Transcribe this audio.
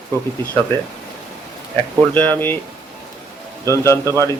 প্রকৃতির সাথে। এক পর্যায়ে আমি যখন জানতে পারি।